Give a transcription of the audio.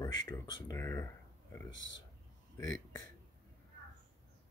Brush strokes in there. That is thick.